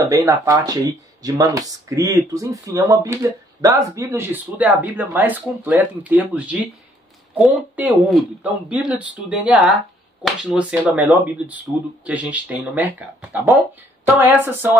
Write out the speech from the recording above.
Também na parte aí de manuscritos, enfim, é uma Bíblia, das Bíblias de estudo, é a Bíblia mais completa em termos de conteúdo. Então, Bíblia de Estudo NAA continua sendo a melhor Bíblia de estudo que a gente tem no mercado, tá bom? Então essas são